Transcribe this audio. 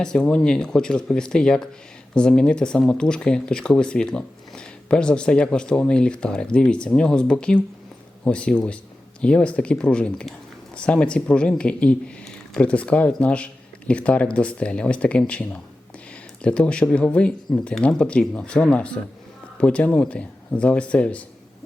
Сьогодні хочу розповісти, як замінити самотужки точкове світло. Перш за все, як влаштований ліхтарик. Дивіться, в нього з боків, ось і ось, є ось такі пружинки. Саме ці пружинки і притискають наш ліхтарик до стелі. Ось таким чином. Для того, щоб його вийняти, нам потрібно всього-навсього потягнути за ось цей ось.